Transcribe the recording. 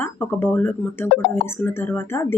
ఒక బౌల్లోకి మొత్తం కూడా వేసుకున్న తర్వాత.